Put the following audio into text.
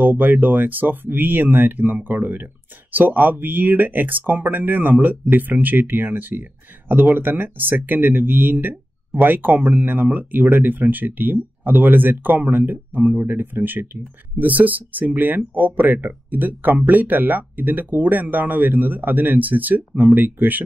By dou x of v എന്നായിരിക്കും നമുക്കവിടെ വരിക. സോ ആ വിയുടെ എക്സ് കോമ്പണൻറ്റിനെ നമ്മൾ ഡിഫറൻഷ്യേറ്റ് ചെയ്യുകയാണ് ചെയ്യുക. അതുപോലെ തന്നെ സെക്കൻഡിന് വിന്റെ വൈ കോമ്പണൻറ്റിനെ നമ്മൾ ഇവിടെ ഡിഫറൻഷ്യേറ്റ് ചെയ്യും. അതുപോലെ സെഡ് കോമ്പണൻറ്റ് നമ്മളിവിടെ ഡിഫറൻഷ്യേറ്റ് ചെയ്യും. This is simply an operator. ഇത് കംപ്ലീറ്റ് അല്ല, ഇതിന്റെ കൂടെ എന്താണോ വരുന്നത് അതിനനുസരിച്ച് നമ്മുടെ ഇക്വേഷൻ.